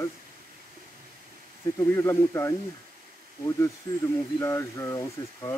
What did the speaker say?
C'est au milieu de la montagne, au-dessus de mon village ancestral.